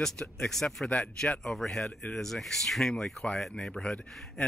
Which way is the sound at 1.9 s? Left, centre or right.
Left.